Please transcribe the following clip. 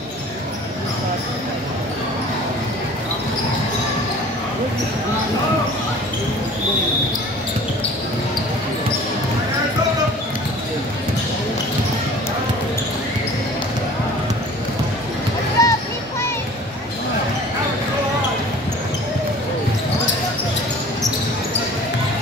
Let's go, keep playing.